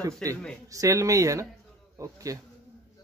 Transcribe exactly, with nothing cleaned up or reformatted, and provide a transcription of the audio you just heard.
Fifty. Cell में. Cell में ही है ना? ओके.